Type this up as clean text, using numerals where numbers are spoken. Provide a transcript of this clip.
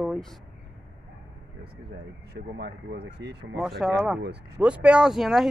Deus quiser. Chegou mais duas aqui, deixa eu mostrar aqui as duas. Duas POzinhas, né?